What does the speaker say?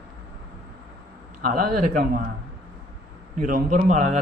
அழகா இருக்கம்மா, நீ ரொம்ப ரொம்ப அழகா.